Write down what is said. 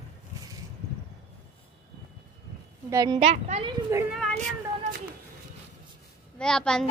डंडा। भिड़ने वाली हम दोनों की। वे अपन।